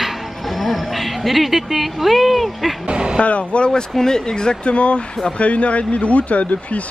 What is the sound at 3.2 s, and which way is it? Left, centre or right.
Speech, left.